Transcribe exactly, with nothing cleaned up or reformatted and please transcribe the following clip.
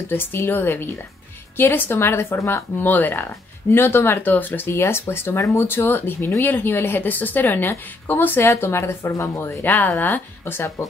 Tu estilo de vida. Quieres tomar de forma moderada. No tomar todos los días, pues tomar mucho disminuye los niveles de testosterona, como sea tomar de forma moderada, o sea, poco.